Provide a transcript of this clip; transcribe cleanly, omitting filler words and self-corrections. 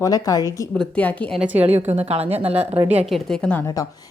പോലെ കഴുകി വൃത്തിയാക്കി അതിന്റെ ചെളിയൊക്കെ ഒന്ന് കളഞ്ഞ് നല്ല റെഡിയാക്കി എടുത്തേക്കുന്നതാണ് കേട്ടോ.